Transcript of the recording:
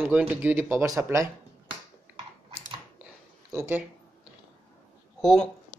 I'm going to give the power supply. Okay, home.